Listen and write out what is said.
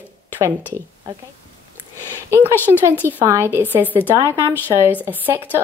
20. Okay. In question 25, it says the diagram shows a sector